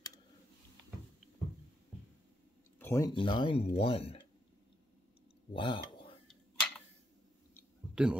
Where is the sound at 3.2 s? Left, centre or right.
Left.